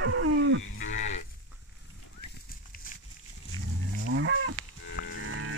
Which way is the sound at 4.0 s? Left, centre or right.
Right.